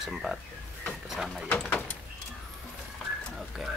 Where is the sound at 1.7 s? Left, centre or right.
Centre.